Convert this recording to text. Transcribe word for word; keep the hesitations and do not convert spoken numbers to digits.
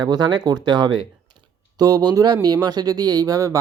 ব্যবধানে করতে হবে। তো বন্ধুরা, মে মাসে যদি এইভাবে।